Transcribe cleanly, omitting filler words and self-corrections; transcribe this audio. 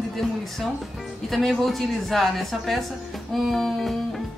De demolição e também vou utilizar nessa peça um